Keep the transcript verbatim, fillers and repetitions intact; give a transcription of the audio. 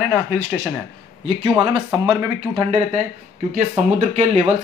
ना hill station है। ये क्यों मालूम है समर में भी क्यों ठंडे रहते हैं? क्योंकि ये समुद्र के लेवल।